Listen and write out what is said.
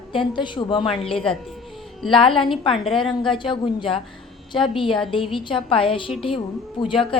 अत्यंत शुभ मानले जाते. लाल आणि पांढऱ्या रंगाच्या गुंजाच्या बिया देवीच्या पायाशी ठेवून पूजा.